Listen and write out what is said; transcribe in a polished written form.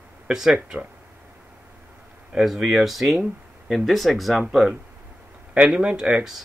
etc. As we are seeing in this example, element X